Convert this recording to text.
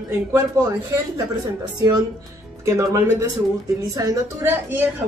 En cuerpo o en gel, la presentación que normalmente se utiliza en Natura, y en